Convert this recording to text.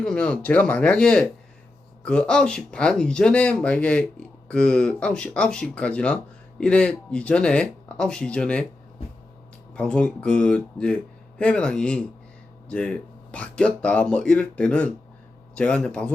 찍으면 제가 만약에 그 9시 반 이전에 만약에 그 9시까지나 이래 이전에 9시 이전에 방송 그 이제 해외배당이 이제 바뀌었다 뭐 이럴 때는 제가 이제 방송.